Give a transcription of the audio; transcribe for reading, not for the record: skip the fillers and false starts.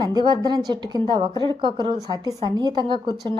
నందివర్ధనం చెట్టు కింద ఒకరికొకరు అతి సన్నిహితంగా కూర్చున్న.